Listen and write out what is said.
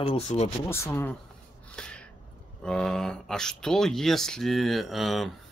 Задался вопросом, а что если